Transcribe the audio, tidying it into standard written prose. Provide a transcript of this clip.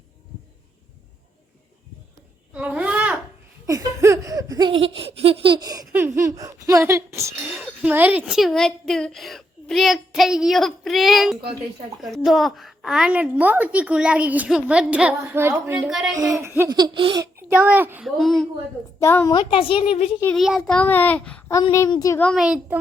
મરચું હતું, બ્રેક થઈ ગયો, પ્રેમ. તો આને બહુ તીખું લાગી ગયું બધા. તમે મોટા સેલિબ્રિટી રહ્યા તો અમને એમ થયું કે અમે.